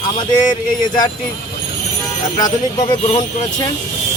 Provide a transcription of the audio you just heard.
আমাদের এই এজাহারটি প্রাথমিকভাবে গ্রহণ করেছেন।